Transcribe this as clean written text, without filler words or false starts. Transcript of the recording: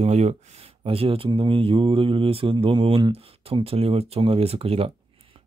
이용하여 아시아, 중동 및 유럽 일부에서 넘어온 통찰력을 종합했을 것이다.